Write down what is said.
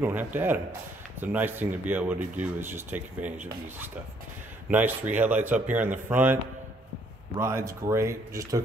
Don't have to add them. It's a nice thing to be able to do is just take advantage of easy stuff. Nice three headlights up here in the front. Rides great. Just took